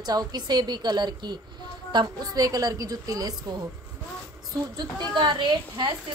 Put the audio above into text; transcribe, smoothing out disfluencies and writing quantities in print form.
चाहो किसी भी कलर की, तम उस कलर की जुत्ती ले सको हो। जुत्ती का रेट है।